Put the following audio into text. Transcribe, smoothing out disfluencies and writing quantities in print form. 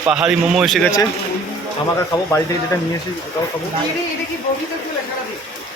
পাহাড়ি মোমো এসে গেছে, আমাকে খাবো, বাড়ি থেকে যেটা নিয়ে এসেছি ওটাও খাবো।